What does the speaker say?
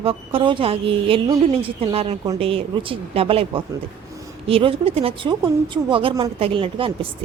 ఒక్కరోజు ఆగి ఎల్లుండి నుంచి తిన్నారనుకోండి, రుచి డబల్ అయిపోతుంది. ఈరోజు కూడా తినచ్చు, కొంచెం ఒగరు మనకు తగిలినట్టుగా అనిపిస్తుంది.